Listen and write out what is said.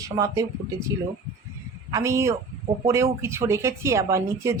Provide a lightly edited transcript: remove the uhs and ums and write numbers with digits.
সময়তেও ফুটেছিল। আমি ওপরেও কিছু রেখেছি, আবার নিচে।